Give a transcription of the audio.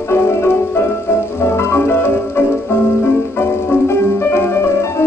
(no speech)